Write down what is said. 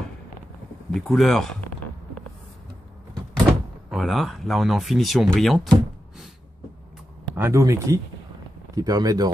Des couleurs. Voilà, là on est en finition brillante. Un Domeki qui permet de